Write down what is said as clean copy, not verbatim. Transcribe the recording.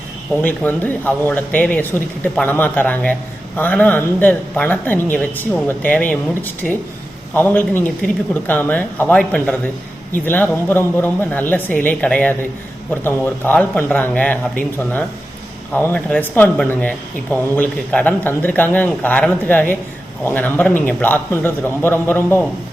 உங்களுக்கு வந்து அவங்களோட தேவையை சுருக்கிட்டு பணமாக தராங்க. ஆனால் அந்த பணத்தை நீங்கள் வச்சு உங்கள் தேவையை முடிச்சுட்டு அவங்களுக்கு நீங்கள் திருப்பி கொடுக்காம அவாய்ட் பண்ணுறது, இதெல்லாம் ரொம்ப ரொம்ப ரொம்ப நல்ல செயலே கிடையாது. ஒருத்தவங்க ஒரு கால் பண்ணுறாங்க அப்படின்னு சொன்னால் அவங்ககிட்ட ரெஸ்பாண்ட் பண்ணுங்கள். இப்போ உங்களுக்கு கடன் தந்திருக்காங்க காரணத்துக்காக அவங்க நம்பரை நீங்கள் பிளாக் பண்ணுறது ரொம்ப ரொம்ப ரொம்ப.